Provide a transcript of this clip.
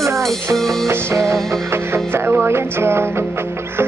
来出现在我眼前。